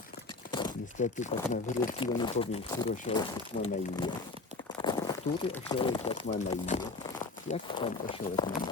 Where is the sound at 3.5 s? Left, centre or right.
Left.